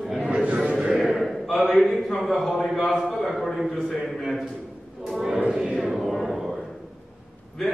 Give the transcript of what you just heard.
And with your spirit. A reading from the Holy Gospel according to St. Matthew. Glory to you, O Lord. When